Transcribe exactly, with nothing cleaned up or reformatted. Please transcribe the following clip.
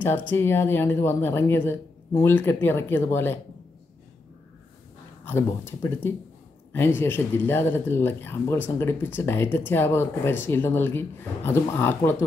ചർച്ച ചെയ്യാതെയാണിത് വന്നിറങ്ങിയത്, നൂലിൽ കെട്ടിയിറക്കിയതുപോലെ. അത് ബോധ്യപ്പെടുത്തി. അതിനുശേഷം ജില്ലാതലത്തിലുള്ള ക്യാമ്പുകൾ സംഘടിപ്പിച്ച് ഡയറ്റ് അധ്യാപകർക്ക് പരിശീലനം നൽകി. അതും ആക്കുളത്ത്.